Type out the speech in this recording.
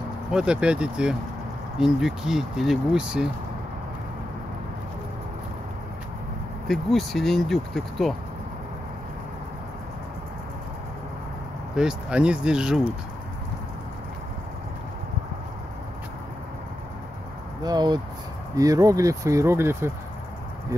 Вот опять эти индюки или гуси. Ты гусь или индюк, ты кто? То есть они здесь живут. Да, вот иероглифы, иероглифы.